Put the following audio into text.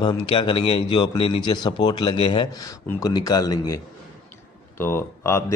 हम क्या करेंगे, जो अपने नीचे सपोर्ट लगे हैं उनको निकाल लेंगे। तो आप।